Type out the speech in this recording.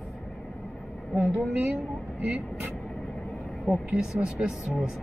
Um domingo e pouquíssimas pessoas.